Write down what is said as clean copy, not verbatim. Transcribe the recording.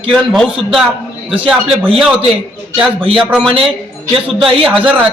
किरण भाऊ सुद्धा जसे आपले भैया होते, त्याच भैयाप्रमाणे ते सुद्धा ही हजर राहतील.